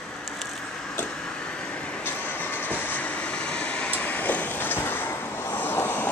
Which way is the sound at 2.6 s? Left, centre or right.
Left.